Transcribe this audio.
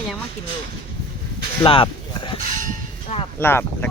ยังมากินลูก ลาบ ลาบ ลาบแล้ว